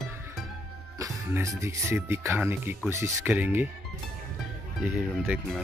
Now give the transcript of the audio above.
नज़दीक से दिखाने की कोशिश करेंगे। यही रूम।